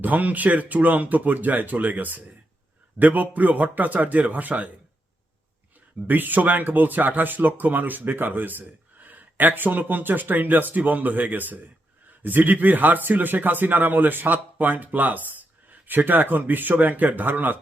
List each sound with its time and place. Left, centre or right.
0.0 s speech: right
6.1 s speech: right